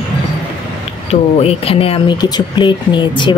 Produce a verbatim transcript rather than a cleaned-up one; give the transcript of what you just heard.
তো এখানে আমি কিছু প্লেট নিয়েছি।